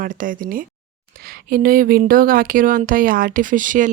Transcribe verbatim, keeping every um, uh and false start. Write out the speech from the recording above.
ಮಾಡ್ತಾಯಿದ್ದೀನಿ. ಇನ್ನು ಈ ವಿಂಡೋಗೆ ಹಾಕಿರುವಂಥ ಈ ಆರ್ಟಿಫಿಷಿಯಲ್.